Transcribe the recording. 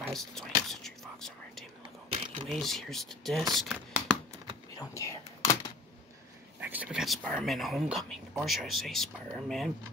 Has the 20th Century Fox Summer Entertainment logo. Anyways, here's the disc. We don't care. Next up, we got Spider-Man Homecoming, or should I say Spider-Man